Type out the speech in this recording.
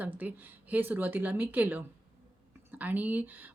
सांगते, हे सुरुवातीला मी केलं आणि.